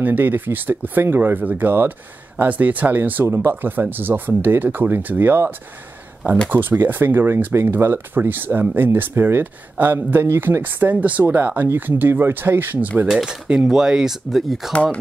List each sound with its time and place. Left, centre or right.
0.0 s speech: right
6.5 s speech: right
9.9 s a man's voice: right
10.6 s speech: right
11.2 s speech: right
13.2 s speech: centre
14.7 s speech: centre